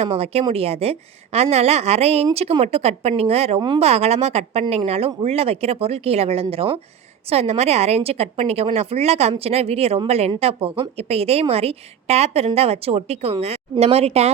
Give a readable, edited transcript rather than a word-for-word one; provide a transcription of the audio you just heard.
நம்ம வைக்க முடியாது. அதனால் அரை இன்ச்சுக்கு மட்டும் கட் பண்ணிங்க. ரொம்ப அகலமாக கட் பண்ணிங்கனாலும் உள்ளே வைக்கிற பொருள் கீழே விழுந்துடும். ஸோ இந்த மாதிரி அரை இன்ச்சு கட் பண்ணிக்கோங்க. நான் ஃபுல்லாக காமிச்சேன்னா வீடியோ ரொம்ப லென்த்தாக போகும். இப்போ இதே மாதிரி டேப் இருந்தால் வச்சு ஒட்டிக்கோங்க. இந்த மாதிரி டேப்.